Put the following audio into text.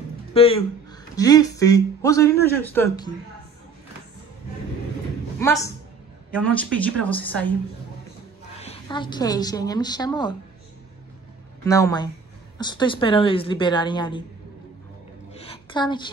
Veio de Fê, Rosalina já está aqui. Mas eu não te pedi pra você sair. Ok, Júnior me chamou. Não, mãe. Eu só tô esperando eles liberarem ali. Como que